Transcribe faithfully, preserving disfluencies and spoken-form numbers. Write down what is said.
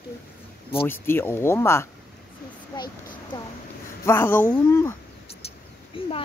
Wo ist die Oma? Sie ist weggegangen. Warum?